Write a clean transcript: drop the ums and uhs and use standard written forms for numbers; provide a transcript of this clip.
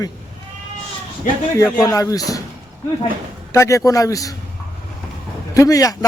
या तुम्ही खाली या. 19. तुम्ही खाली. टाक 19. तुम्ही या.